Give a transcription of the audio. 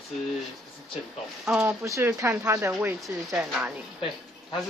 是震动。哦，不是看它的位置在哪里。对，它是。